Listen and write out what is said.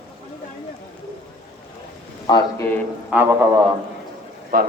আজকে আবহাওয়া ভালো।